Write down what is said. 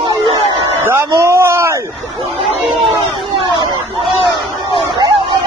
Домой!